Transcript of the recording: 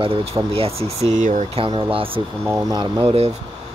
Whether it's from the SEC or a counter lawsuit from Olin Automotive.